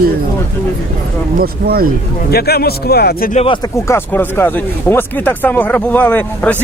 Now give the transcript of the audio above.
Москва і Яка Москва? Це для вас таку казку розказують. У Москві так само грабували.